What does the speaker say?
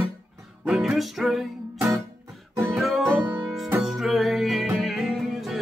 When you're strange, when you're strange.